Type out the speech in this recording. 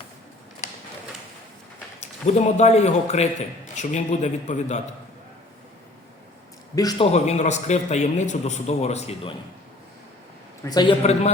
Будемо далі його крити, що він буде відповідати. Більш того, він розкрив таємницю досудового розслідування. Це є предмет.